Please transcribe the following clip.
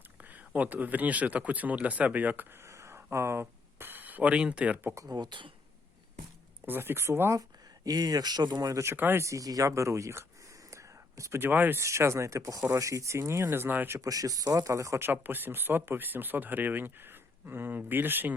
От, верніше, таку ціну для себе, як орієнтир, от, зафіксував. І якщо, думаю, дочекаюсь її, я беру їх. Сподіваюсь, ще знайти по хорошій ціні, не знаю, чи по 600, але хоча б по 700, по 800 гривень більше.